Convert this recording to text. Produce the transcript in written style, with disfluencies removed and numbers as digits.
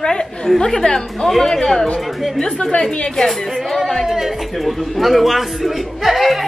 Right? Look at them. Oh my gosh. This looks like me and Candice. Oh my goodness. I want to see me.